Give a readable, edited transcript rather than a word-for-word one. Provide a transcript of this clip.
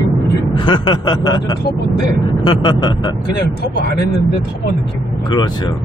이거 뭐지? 이거 완전 터보인데 그냥 터보 안 했는데 터보 느낌으로. 그렇죠.